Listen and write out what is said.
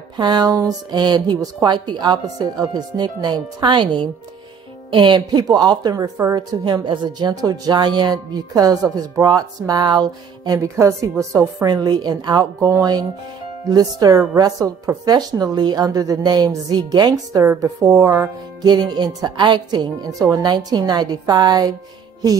Pounds, and he was quite the opposite of his nickname, Tiny. And people often referred to him as a gentle giant because of his broad smile and because he was so friendly and outgoing. Lister wrestled professionally under the name Z Gangster before getting into acting. And so in 1995, he